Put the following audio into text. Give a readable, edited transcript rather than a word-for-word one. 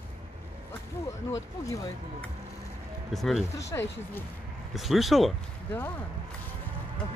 Ну, отпугивает ее. Ты смотри. Устрашающий звук. Ты слышала? Да.